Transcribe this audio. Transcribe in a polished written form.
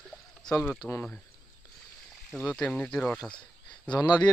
চলবে তো মনে হয়, এগুলো তো এমনিতে রস আছে। ঝর্ণা দিয়ে।